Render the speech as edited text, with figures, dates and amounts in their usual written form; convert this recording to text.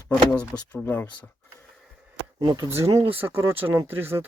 Тепер у нас без проблем все. Воно тут зігнулося, коротше, нам трісли.